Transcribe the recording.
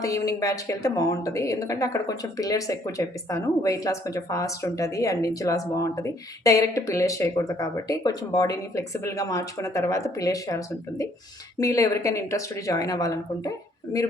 Evening బ్యాచ్కి వెళ్తే బాగుంటుంది, ఎందుకంటే అక్కడ కొంచెం పిలేట్స్ ఎక్కువ చేపిస్తాను. వెయిట్ లాస్ కొంచెం ఫాస్ట్ ఉంటుంది and inch loss బాగుంటుంది. డైరెక్ట్ పిలేట్స్ చేయకూడదు కాబట్టి కొంచెం బాడీని ఫ్లెక్సిబుల్గా మార్చుకున్న తర్వాత పిలేట్స్ చేయాల్సి ఉంటుంది. మీలో ఎవరికైనా ఇంట్రెస్ట్ జాయిన్ అవ్వాలనుకుంటే మీరు.